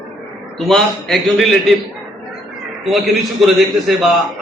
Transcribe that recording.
তোমার একজন রিলেটিভ তোমাকে নিচু করে দেখতেছে বা।